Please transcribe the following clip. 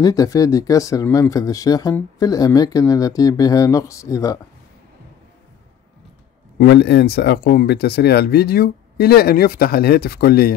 لتفادي كسر منفذ الشاحن في الأماكن التي بها نقص إضاءة. والآن سأقوم بتسريع الفيديو إلى أن يفتح الهاتف كليا.